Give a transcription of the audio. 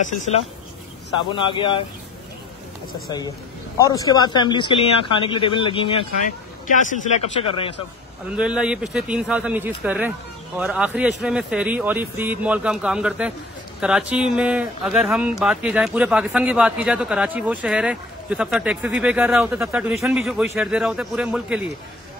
सिलसिला साबुन आ गया है, अच्छा सही है। और उसके बाद फैमिलीज के लिए यहाँ खाने के लिए टेबल लगी हुई है, खाएं। क्या सिलसिला कब से कर रहे हैं सब? अल्हम्दुलिल्लाह ये पिछले 3 साल से हम ये चीज़ कर रहे हैं और आखिरी अशरे में सहरी और ये फ्री ईद मॉल का हम काम करते हैं। कराची में अगर हम बात की जाए, पूरे पाकिस्तान की बात की जाए तो कराची वो शहर है जो सबसे टैक्सेस भी पे कर रहा होता है, सबसे डोनेशन भी जो वही शहर दे रहा होता है पूरे मुल्क के लिए।